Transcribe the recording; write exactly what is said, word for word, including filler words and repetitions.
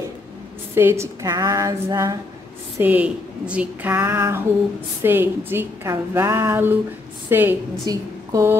C de casa, C de carro, C de cavalo, C de